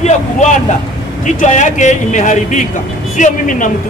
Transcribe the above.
Ku Rwanda kichwa yake imeharibika, sio mimi na mtu.